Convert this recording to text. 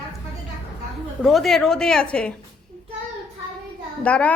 রোদে রোদে আছে, দাঁড়া।